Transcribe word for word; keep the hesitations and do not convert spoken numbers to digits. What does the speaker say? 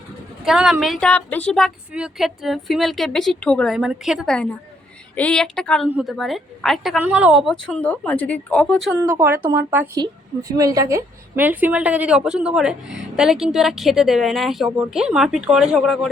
কেননা মেলটা বেশিরভাগ ক্ষেত্রে ফিমেলকে বেশি ঠোকরায়, মানে খেতে দেয় না, এই একটা কারণ হতে পারে। আরেকটা কারণ হলো অপছন্দ, মানে যদি অপছন্দ করে তোমার পাখি ফিমেলটাকে, মেল ফিমেলটাকে যদি অপছন্দ করে তাহলে কিন্তু এরা খেতে দেবে না, একে অপরকে মারপিট করে, ঝগড়া করে।